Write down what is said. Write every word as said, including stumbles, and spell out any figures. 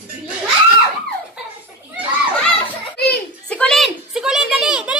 Si Colin! Si Colin, dali! Dali!